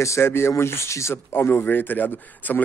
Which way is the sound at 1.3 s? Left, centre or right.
Left.